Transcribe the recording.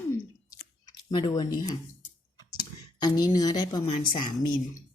มาดูอันนี้ค่ะ อันนี้เนื้อได้ประมาณ3 มิล